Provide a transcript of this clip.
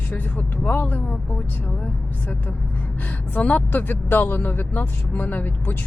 Щось готували, мабуть, але все це занадто віддалено від нас, щоб ми навіть почули.